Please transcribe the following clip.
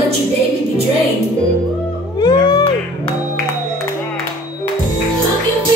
Let your baby be drained.